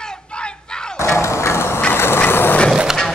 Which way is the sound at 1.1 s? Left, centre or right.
Left.